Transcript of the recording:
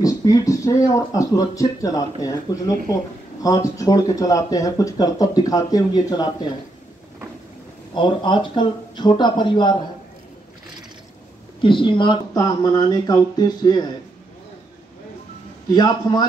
Speed से और असुरक्षित चलाते हैं। कुछ लोग तो हाथ छोड़ के चलाते हैं, कुछ करतब दिखाते हुए चलाते हैं। और आजकल छोटा परिवार है, किसी माँ सप्ताह मनाने का उद्देश्य ये है कि आप हमारे।